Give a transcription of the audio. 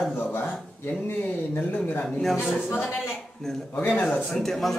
ఎన్ని నెలలు మీరు ఆ నీళ్ళు యూజ్ చేస్తున్నారు? నెల. ఒకే నెల వచ్చింది. అంతే. మళ్ళీ.